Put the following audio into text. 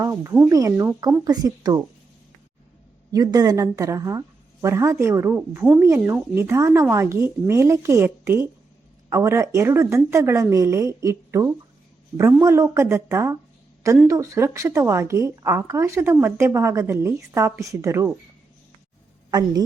ಭೂಮಿಯನ್ನು ಕಂಪಿಸಿತ್ತು. ಯುದ್ಧದ ನಂತರ ವರಾಹದೇವರು ಭೂಮಿಯನ್ನು ನಿಧಾನವಾಗಿ ಮೇಲಕ್ಕೆ ಎತ್ತಿ ಅವರ ಎರಡು ದಂತಗಳ ಮೇಲೆ ಇಟ್ಟು ಬ್ರಹ್ಮಲೋಕದತ್ತ ತಂದು ಸುರಕ್ಷಿತವಾಗಿ ಆಕಾಶದ ಮಧ್ಯಭಾಗದಲ್ಲಿ ಸ್ಥಾಪಿಸಿದರು. ಅಲ್ಲಿ.